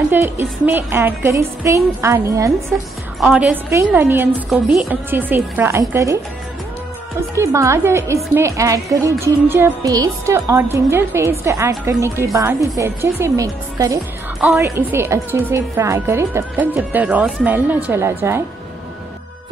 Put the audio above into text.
इसमें ऐड करें spring onions और स्प्रिंग अनियंस को भी अच्छे से फ्राई करें। उसके बाद इसमें ऐड करें जिंजर पेस्ट और ginger paste add करने के बाद इसे अच्छे से मिक्स करें और इसे अच्छे से फ्राई करें तब तक जब तक रॉ स्मेल ना चला जाए।